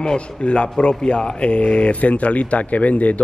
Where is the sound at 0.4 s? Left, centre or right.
Left.